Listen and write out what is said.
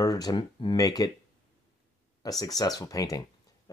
Order to make it a successful painting.